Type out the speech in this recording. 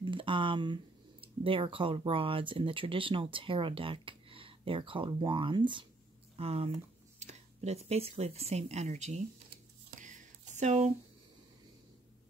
They are called rods. In the traditional tarot deck, they are called wands. But it's basically the same energy. So